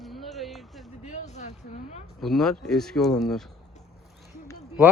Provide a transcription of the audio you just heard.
Bunlar ayırt ediliyor zaten ama. Bunlar eski olanlar.